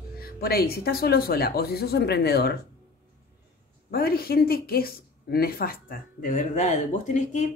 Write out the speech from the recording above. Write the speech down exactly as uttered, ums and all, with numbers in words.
Por ahí, si estás solo o sola, o si sos emprendedor, va a haber gente que es nefasta, de verdad. Vos tenés que